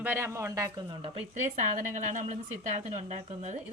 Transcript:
വരെ അമ്മ ഉണ്ടാക്കുന്നുണ്ട്. അപ്പോൾ ഇത്രയും സാധനങ്ങളാണ് നമ്മളിന്ന് സിദ്ധാർത്ഥിന് ഉണ്ടാക്കുന്നത്.